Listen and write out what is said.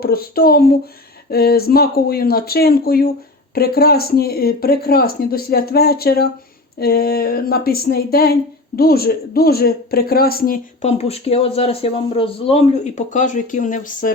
Простому, з маковою начинкою, прекрасні, прекрасні до святвечора, на пісний день. Дуже, дуже прекрасні пампушки. От зараз я вам розломлю і покажу, які вони всередині.